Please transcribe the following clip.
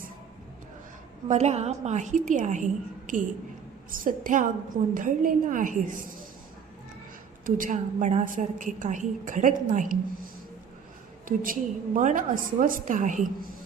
मला माहिती आहे की सध्या गोंधळलेला आहेस. तुझ्या मनासारखे काही घडत नाही. तुझी मन अस्वस्थ आहे.